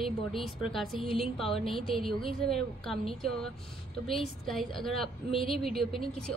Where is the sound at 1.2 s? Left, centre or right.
Centre.